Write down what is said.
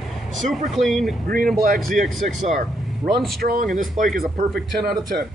Super clean green and black ZX-6R. Runs strong, and this bike is a perfect 10 out of 10.